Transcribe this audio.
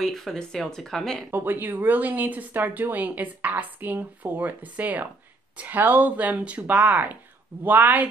Wait for the sale to come in. But what you really need to start doing is asking for the sale. Tell them to buy. Why?